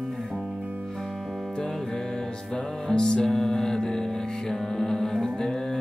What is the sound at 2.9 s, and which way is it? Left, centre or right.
Music, centre.